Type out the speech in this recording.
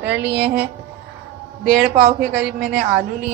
लिए हैं, 1.5 पाव के करीब मैंने आलू लिए।